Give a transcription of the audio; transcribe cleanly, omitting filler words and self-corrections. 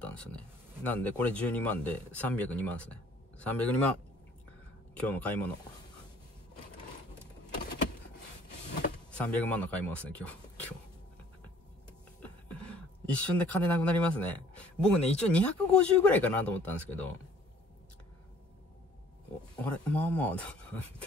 たんですよね。なんで、これ12万で302万ですね。302万。今日の買い物。300万の買い物ですね、今日。今日。一瞬で金なくなりますね。僕ね、一応250ぐらいかなと思ったんですけど、あれ、まあまあだな、みたい。